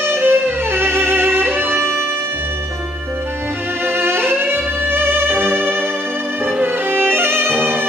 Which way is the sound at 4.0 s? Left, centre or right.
Right.